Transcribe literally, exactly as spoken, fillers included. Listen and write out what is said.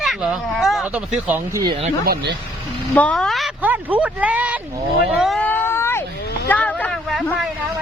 เหรอเราต้องมาซื้อของที่อะไรกระบอนนี่ บอเพื่อนพูดเล่น อ๋อ โอ้ยเจ้าจะ แวะไปนะ